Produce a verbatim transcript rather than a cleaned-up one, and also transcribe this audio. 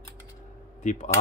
Tip A.